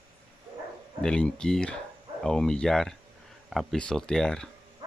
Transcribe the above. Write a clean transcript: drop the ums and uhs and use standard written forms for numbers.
Delinquir, a humillar, a pisotear.